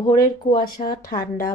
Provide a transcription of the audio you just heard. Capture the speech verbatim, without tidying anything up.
ভোরের কুয়াশা, ঠান্ডা।